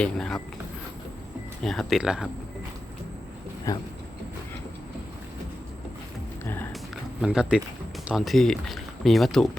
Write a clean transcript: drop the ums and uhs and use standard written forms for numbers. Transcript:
องนะครับ เนี่ยครับติดแล้วครับ ครับ มันก็ติดตอนที่มีวัตถุ